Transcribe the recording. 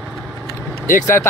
एक साथ।